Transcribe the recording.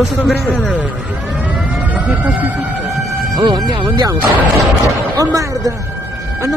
Sto grande. Ma che cazzo è successo? Oh, andiamo, andiamo. Oh merda! Hanno